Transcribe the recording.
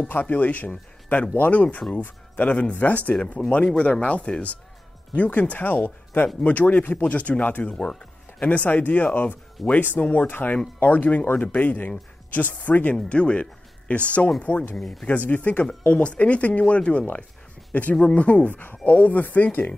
Population that want to improve, that have invested and put money where their mouth is, you can tell that majority of people just do not do the work. And this idea of waste no more time arguing or debating, just friggin' do it, is so important to me, because if you think of almost anything you want to do in life, if you remove all the thinking,